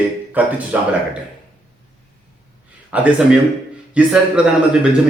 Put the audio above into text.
കത്തിച്ചു ചാമ്പലാക്കട്ടെ. അതേസമയം ഇസ്രായേൽ പ്രധാനമന്ത്രി ബെഞ്ചമിൻ